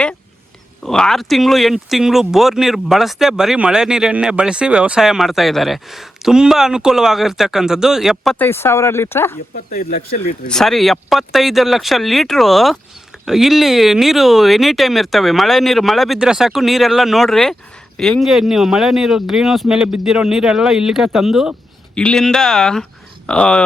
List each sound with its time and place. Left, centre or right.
0.9 s speech: centre
9.7 s speech: left
10.5 s speech: centre